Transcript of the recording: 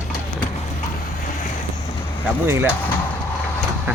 จับมืออีกแล้ว